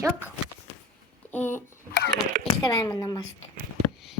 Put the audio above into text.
Yok. Bak işte ben bundan bahsediyorum.